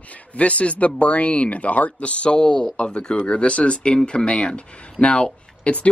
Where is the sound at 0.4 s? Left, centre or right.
Left.